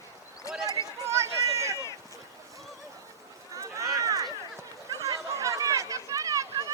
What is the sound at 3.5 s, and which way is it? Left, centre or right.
Run, right.